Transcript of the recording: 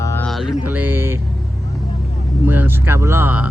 ริมทะเล เมืองสกาโบลา